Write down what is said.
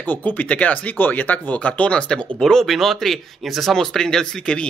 Ko kupite kaj sliko, je tako v kartonastem oborobi notri in se samo sprednji del slike vidi.